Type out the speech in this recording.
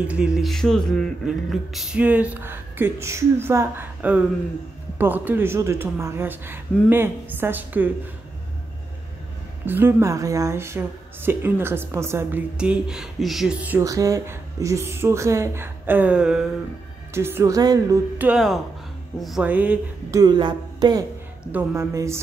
Les choses luxueuses que tu vas porter le jour de ton mariage. Mais sache que le mariage, c'est une responsabilité. Je serai l'auteur, vous voyez, de la paix dans ma maison.